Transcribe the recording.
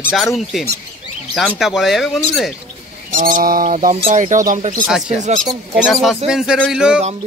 দারুণ টেম। দামটা বলা যাবে বন্ধুদের? দামটা, এটাও দামটা একটু সাসপেন্স রাখতাম। এটা সাসপেন্সে রইলো। দাম।